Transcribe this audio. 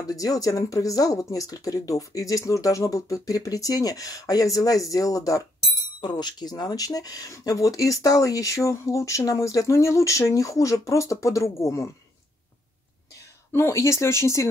Делать. Я, наверное, провязала вот несколько рядов. И здесь должно было переплетение, а я взяла и сделала дорожки изнаночные. Вот, и стало еще лучше, на мой взгляд. Ну, не лучше, не хуже, просто по-другому. Ну, если очень сильно